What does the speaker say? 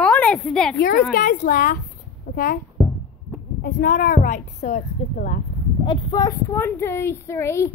Honest this time. Yours guys left, okay? It's not our right, so it's just the left. It's first 1, 2, 3.